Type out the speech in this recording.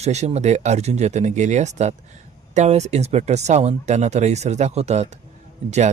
स्टेशनमध्ये अर्जुन चैतन्य गेले असतात, त्यावेळेस इन्स्पेक्टर सावंत त्यांना तर रजिस्टर दाखवतात, ज्यात.